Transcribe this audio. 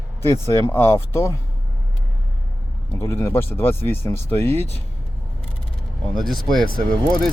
Тицаємо авто. От у людини, бачите, 28 стоїть. О, на дисплеї все виводиться.